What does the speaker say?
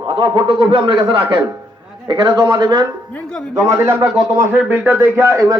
অথবা ফটোকপি আপনার কাছে রাখেন, এখানে জমা দেবেন। জমা দিলে আমরা গত মাসের বিলটা দেখে এই মাসে।